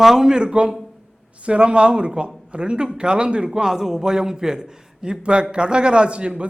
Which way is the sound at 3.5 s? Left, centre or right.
Centre.